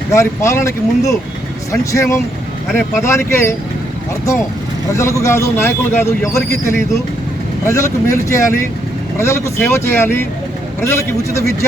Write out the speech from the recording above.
గారి పాలనకి ముందు సంక్షేమం అనే పదానికే అర్థం ప్రజలకు కాదు, నాయకులు కాదు, ఎవరికీ తెలియదు. ప్రజలకు మేలు చేయాలి, ప్రజలకు సేవ చేయాలి, ప్రజలకి ఉచిత విద్య.